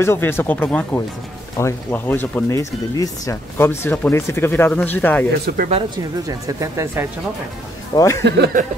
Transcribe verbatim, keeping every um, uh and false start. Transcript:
Eu vejo se eu compro alguma coisa. Olha, o arroz japonês, que delícia. Come esse japonês, você fica virado na Jiraiya. É super baratinho, viu, gente? setenta e sete reais e noventa centavos. Olha.